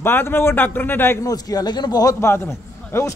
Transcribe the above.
बाद में वो डॉक्टर ने डायग्नोज किया, लेकिन बहुत बाद में। उस।